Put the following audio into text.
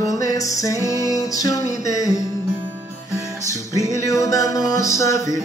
Adolescente eu me dei, se o brilho da nossa vida.